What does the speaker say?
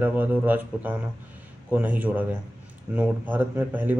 और राजपुताना को नहीं जोड़ा गया। नोट: भारत में पहली।